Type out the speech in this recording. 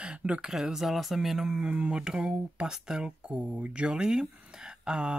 Vzala jsem jenom modrou pastelku Jolly a